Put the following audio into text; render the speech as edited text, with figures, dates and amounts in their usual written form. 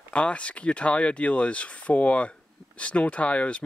Ask your tyre dealers for snow tyres.